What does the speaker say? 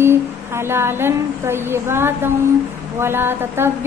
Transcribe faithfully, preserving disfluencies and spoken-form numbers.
हलालन तय्यिबातन वला।